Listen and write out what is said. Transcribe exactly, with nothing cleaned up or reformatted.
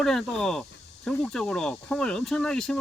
올해는 또 전국적으로 콩을 엄청나게 심을.